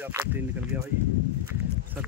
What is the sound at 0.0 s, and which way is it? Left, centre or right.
Speech, centre.